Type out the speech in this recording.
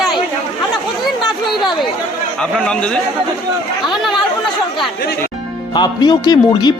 আমরা কতদিন বাঁচবো এইভাবে? আপনার নাম দিদি? আমার নাম আলপনা সরকার। আপনিও কি মুরগি?